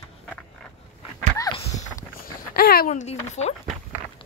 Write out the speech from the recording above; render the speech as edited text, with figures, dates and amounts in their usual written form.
I had one of these before.